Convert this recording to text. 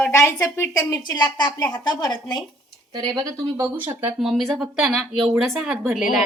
डाळीचं पीठ त्या मिरची लागतं, आपल्या हाता भरत नाही. तर हे बघा, तुम्ही बघू शकतात, मम्मीचा फक्त ना एवढासा हात भरलेला.